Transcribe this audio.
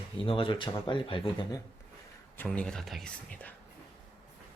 인허가 절차만 빨리 밟으면은 정리가 다 되겠습니다.